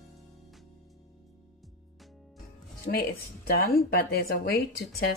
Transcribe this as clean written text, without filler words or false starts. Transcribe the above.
To me, it's done, but there's a way to test.